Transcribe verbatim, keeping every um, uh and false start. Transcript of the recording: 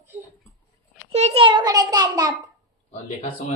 শুয়েছে ওখানে stand up. আর লেখার সময়।